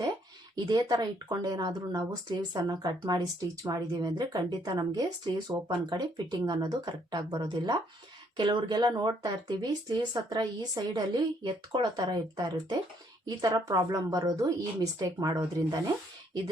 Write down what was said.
ಇದೇ ಥರ ಇಟ್ಕೊಂಡು ಏನಾದರೂ ನಾವು ಸ್ಲೀವ್ಸನ್ನು ಕಟ್ ಮಾಡಿ ಸ್ಟಿಚ್ ಮಾಡಿದ್ದೀವಿ ಅಂದರೆ ಖಂಡಿತ ನಮಗೆ ಸ್ಲೀವ್ಸ್ ಓಪನ್ ಕಡೆ ಫಿಟ್ಟಿಂಗ್ ಅನ್ನೋದು ಕರೆಕ್ಟಾಗಿ ಬರೋದಿಲ್ಲ. ಕೆಲವ್ರಿಗೆಲ್ಲ ನೋಡ್ತಾ ಇರ್ತೀವಿ, ಸ್ಲೀವ್ಸ್ ಹತ್ರ ಈ ಸೈಡಲ್ಲಿ ಎತ್ಕೊಳ್ಳೋ ಥರ ಇರ್ತಾ ಇರುತ್ತೆ. ಈ ಥರ ಪ್ರಾಬ್ಲಮ್ ಬರೋದು ಈ ಮಿಸ್ಟೇಕ್ ಮಾಡೋದ್ರಿಂದನೇ. ಇದು.